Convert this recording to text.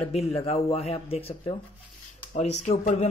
भी लगा हुआ है, आप देख सकते हो। और इसके ऊपर भी।